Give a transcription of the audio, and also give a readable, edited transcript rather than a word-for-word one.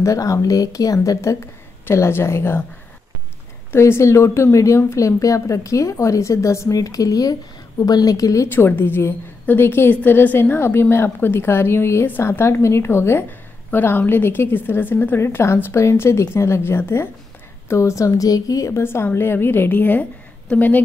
अंदर आंवले के अंदर तक चला जाएगा। तो इसे लो to medium flame पे आप रखिए और इसे 10 मिनट के लिए उबलने के लिए छोड़ दीजिए। तो देखिए इस तरह से ना अभी मैं आपको दिखा रही हूँ, ये 7-8 मिनट हो गए और आंवले देखिए किस तरह से ना थोड़े ट्रांसपेरेंट से दिखने लग जाते हैं। तो समझिए कि बस आंवले अभी रेडी है। तो मैंने